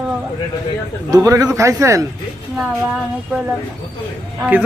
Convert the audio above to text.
দুপুরে কিছু খাইছেন? না বা, আমি কইলাম। কিছু।